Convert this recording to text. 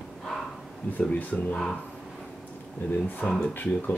This is a recent one. And then sun at 3 o'clock.